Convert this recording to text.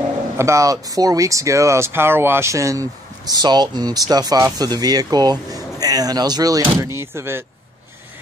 About 4 weeks ago, I was power washing salt and stuff off of the vehicle, and I was really underneath of it.